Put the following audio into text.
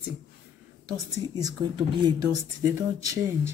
Dusty is going to be a dusty. They don't change.